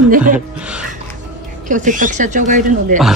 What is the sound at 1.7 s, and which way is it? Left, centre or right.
Speech, right.